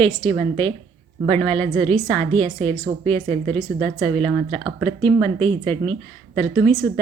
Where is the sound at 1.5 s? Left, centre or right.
Right.